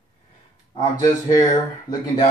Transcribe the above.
I'm just here looking down.